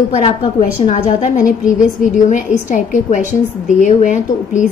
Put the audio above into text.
ऊपर आपका क्वेश्चन आ जाता है। मैंने प्रीवियस वीडियो में इस टाइप के क्वेश्चंस दिए हुए हैं, तो प्लीज़।